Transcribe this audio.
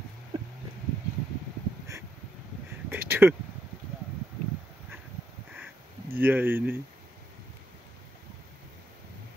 Cái trường dây này.